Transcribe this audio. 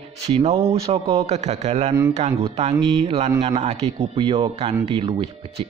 Sinau saka kegagalan kanggo tangi lan nganakake kupiya kanthi luwih becik.